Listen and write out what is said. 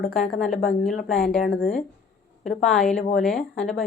കൊടുക്കാനൊക്കെ നല്ല ഭംഗിയുള്ള പ്ലാന്റാണിത്. ഒരു പായൽ പോലെ നല്ല.